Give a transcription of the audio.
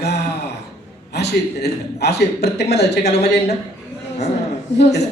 का असे असे प्रत्येक महिन्याला चेक आला मजा येईल ना? हा. हो सर.